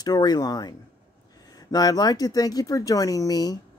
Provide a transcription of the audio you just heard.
Storyline. Now, I'd like to thank you for joining me.